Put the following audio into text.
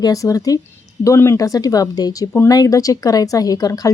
गॅसवरती 2 मिनिटासाठी वाफ द्यायची. पुन्हा एकदा चेक करायचं आहे, कारण खाली.